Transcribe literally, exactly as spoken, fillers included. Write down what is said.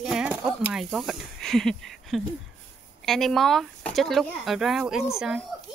Yeah. Oh my God. Any more? Just look around inside.